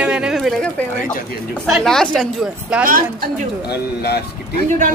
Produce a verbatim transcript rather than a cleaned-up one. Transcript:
महीने में मिलेगा पेमेंट। लास्ट अंजू है, last Anju, last kitty.